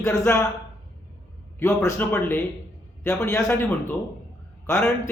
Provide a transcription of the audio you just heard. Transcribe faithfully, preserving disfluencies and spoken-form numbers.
गरजा किंवा प्रश्न पडले ते आपण यासाठी म्हणतो, कारण.